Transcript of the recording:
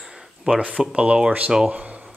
About a foot below or so.